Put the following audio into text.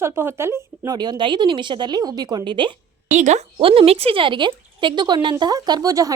ಸ್ವಲ್ಪ ಹೊತ್ತಲ್ಲಿ ನೋಡಿ, ಒಂದು 5 ನಿಮಿಷದಲ್ಲಿ ಉಬ್ಬಿಕೊಂಡಿದೆ. ಈಗ ಒಂದು ಮಿಕ್ಸಿ ಜಾರಿಗೆ ತೆಗೆದುಕೊಂಡಂತಹ ಕರ್ಬೂಜ.